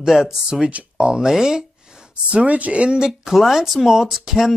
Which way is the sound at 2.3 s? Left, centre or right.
Right.